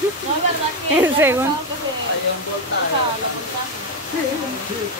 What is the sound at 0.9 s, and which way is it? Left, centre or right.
Speech, centre.